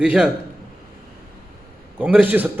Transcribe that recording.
देशात काँग्रेसची सत्ता.